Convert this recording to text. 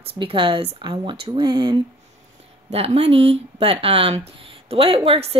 because I want to win that money. But the way it works